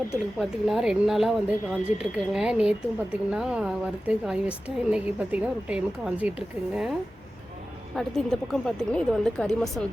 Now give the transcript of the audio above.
வத்தலுக்கு பார்த்திங்கன்னா 2 நாளாக வந்து காஞ்சிட்ருக்குங்க. நேற்றும் பார்த்திங்கன்னா வறுத்து காய வச்சிட்டேன். இன்றைக்கி பார்த்திங்கன்னா ஒரு டைமு காஞ்சிட்ருக்குங்க. அடுத்து இந்த பக்கம் பார்த்திங்கன்னா இது வந்து கறி மசாலா.